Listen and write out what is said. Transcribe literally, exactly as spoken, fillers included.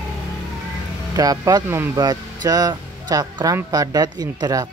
Dapat membaca cakram padat interaktif.